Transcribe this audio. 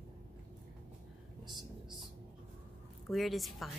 Yes, it is. Weird is fine.